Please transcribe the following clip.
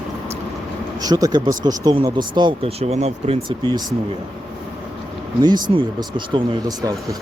Що таке безкоштовна доставка, чи вона в принципі існує? Не існує безкоштовної доставки.